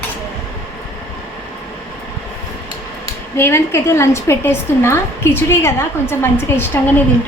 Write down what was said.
రేవంత్కి అయితే లంచ్ పెట్టేస్తున్నా. కిచిడి కదా, కొంచెం మంచిగా ఇష్టంగానే తింటాడు.